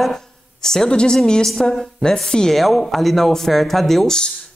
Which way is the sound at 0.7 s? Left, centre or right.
Centre.